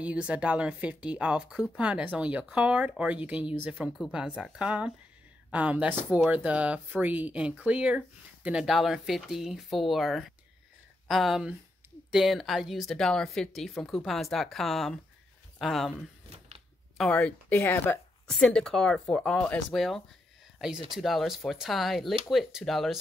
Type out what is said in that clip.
Use $1.50 off coupon that's on your card, or you can use it from coupons.com. That's for the free and clear. Then $1.50 for, then I used $1.50 from coupons.com. Or they have a send a card for all as well. I used $2 for Tide liquid, $2.